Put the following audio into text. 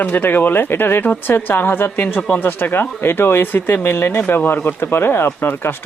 যেটাকে বলে। এটা রেট হচ্ছে 4350 টাকা। এটাও এসিতে মেন লাইনে ব্যবহার করতে পারে আপনার।